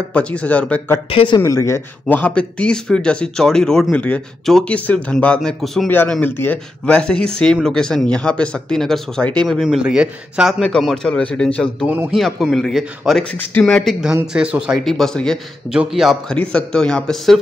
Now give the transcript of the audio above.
25,000 रुपये कट्ठे से मिल रही है, वहाँ पे 30 फीट जैसी चौड़ी रोड मिल रही है, जो कि सिर्फ धनबाद में कुसुम विहार में मिलती है। वैसे ही सेम लोकेशन यहाँ पे शक्तिनगर सोसाइटी में भी मिल रही है। साथ में कमर्शियल रेसिडेंशियल दोनों ही आपको मिल रही है और एक सिस्टमेटिक ढंग से सोसाइटी बस रही है, जो कि आप खरीद सकते हो यहाँ पे सिर्फ।